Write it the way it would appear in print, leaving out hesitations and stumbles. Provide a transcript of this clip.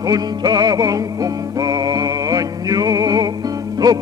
Conciava un compagno.